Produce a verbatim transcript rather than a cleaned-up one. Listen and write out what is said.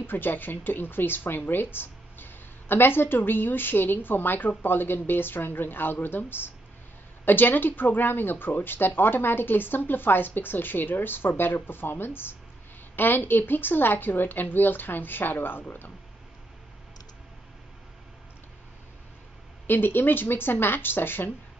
Projection to increase frame rates, a method to reuse shading for micropolygon-based rendering algorithms, a genetic programming approach that automatically simplifies pixel shaders for better performance, and a pixel-accurate and real-time shadow algorithm. In the image mix and match session,